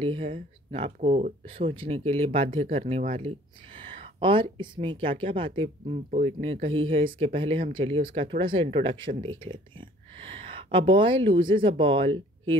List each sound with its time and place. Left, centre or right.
0.0 s speech: right